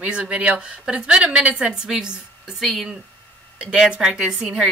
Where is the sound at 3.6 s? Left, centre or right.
Centre.